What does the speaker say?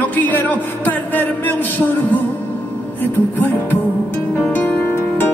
No quiero perderme un sorbo de tu cuerpo.